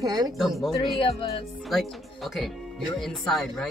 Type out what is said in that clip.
The moment. Three of us. Like, okay, we were inside, right?